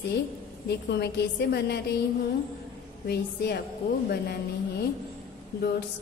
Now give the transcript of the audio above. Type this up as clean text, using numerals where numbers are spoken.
देखो मैं कैसे बना रही हूँ, वैसे आपको बनाने हैं डॉट्स।